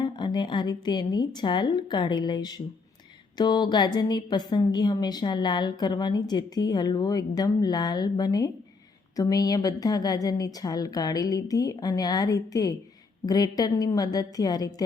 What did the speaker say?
અને આ રીતે એની છાલ કાઢી લઈશું. તો ગાજરની પસંદગી હંમેશા લાલ કરવાની, જેથી હલવો એકદમ લાલ બને. તો મેં અહીંયા બધા ગાજરની છાલ કાઢી લીધી અને આ રીતે ગ્રેટરની મદદથી આ રીતે.